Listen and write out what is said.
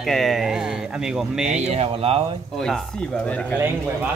Que amigos míos. Ey, volado hoy. Hoy sí va a haber lengua.